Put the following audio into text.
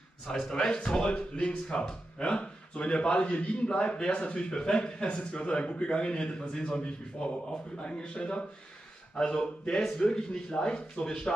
Das heißt, rechts rollt, links cut. Ja? So, wenn der Ball hier liegen bleibt, wäre es natürlich perfekt. Es ist jetzt Gott sei Dank gut gegangen, ihr hättet mal sehen sollen, wie ich mich vorher eingestellt habe. Also der ist wirklich nicht leicht. So, wir starten.